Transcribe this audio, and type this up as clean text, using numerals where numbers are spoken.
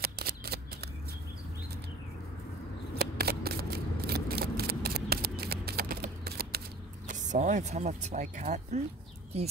So, jetzt haben wir zwei Karten. Die